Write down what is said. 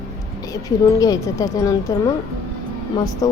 हे फिरून घ्यायचं. त्याच्यानंतर मग मस्त.